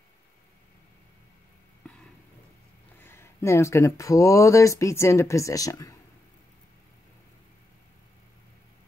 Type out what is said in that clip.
And then I'm just going to pull those beads into position.